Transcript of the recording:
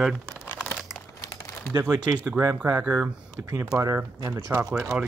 Good. You definitely taste the graham cracker, the peanut butter, and the chocolate all